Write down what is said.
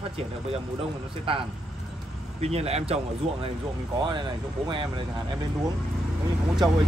Phát triển được, bây giờ mùa đông thì nó sẽ tàn. Tuy nhiên là em trồng ở ruộng này, ruộng mình có ở đây này, ruộng bố mẹ em này chẳng hạn, em lên luống, giống như có trâu.